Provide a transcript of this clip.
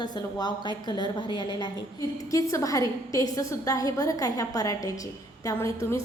असेल, वाव, काय कलर भारी आलेला आहे. तितकीच भारी टेस्टसुद्धा आहे बरं का ह्या पराठ्याची. त्यामुळे तुम्ही.